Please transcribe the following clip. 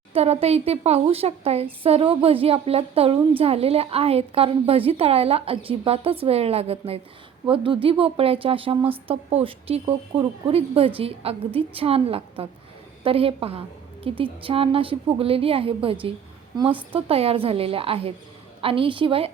तर आता इथे पाहू शकताय, सर्व भजी आपल्या तळून झालेल्या आहेत, कारण भजी तळायला अजिबातच वेळ लागत नाहीत व दुधी भोपळ्याच्या अशा मस्त पौष्टिक व कुरकुरीत भजी अगदी छान लागतात. तर हे पहा, किती छान अशी फुगलेली आहे भजी, मस्त तयार झालेल्या आहेत आणि शिवाय.